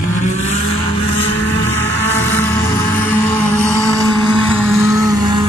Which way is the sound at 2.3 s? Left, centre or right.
Centre.